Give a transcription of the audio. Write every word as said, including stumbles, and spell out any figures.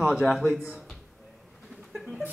College athletes.